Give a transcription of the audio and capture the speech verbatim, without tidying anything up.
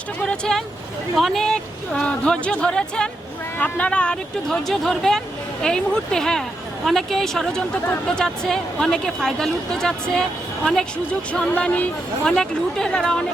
করেছেন, অনেক আহ, ধৈর্য ধরেছেন, আপনারা আর একটু ধৈর্য ধরবেন। এই মুহূর্তে হ্যাঁ, অনেকেই ষড়যন্ত্র করতে চাচ্ছে, অনেকে ফায়দা লুটতে চাচ্ছে, অনেক সুযোগ সন্ধানী, অনেক লুটেরারা অনেক।